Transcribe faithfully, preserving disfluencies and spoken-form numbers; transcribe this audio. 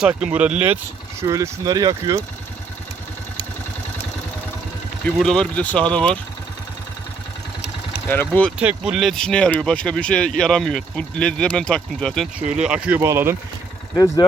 Taktım burada L E D. Şöyle şunları yakıyor. Bir burada var, bir de sağda var. Yani bu tek bu L E D işine yarıyor. Başka bir şeye yaramıyor. Bu L E D'i de ben taktım zaten. Şöyle aküye bağladım. L E D.